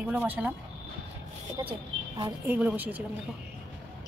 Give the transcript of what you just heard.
এগুলো বসালাম, ঠিক আছে। আর এইগুলো বসিয়েছিলাম দেখো।